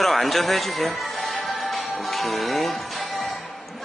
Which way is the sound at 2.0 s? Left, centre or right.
Centre.